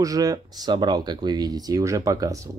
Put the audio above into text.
Уже собрал, как вы видите, и уже показывал.